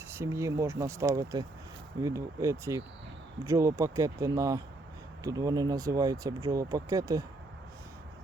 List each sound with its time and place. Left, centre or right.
0.1 s speech: centre